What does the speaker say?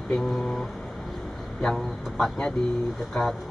Yang tepatnya di dekat.